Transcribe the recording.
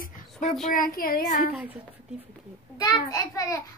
That's it for the.